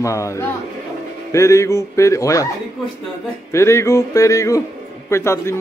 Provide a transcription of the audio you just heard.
Maria. Perigo, perigo. Olha. Perigo constante, né? Perigo, perigo. Coitado de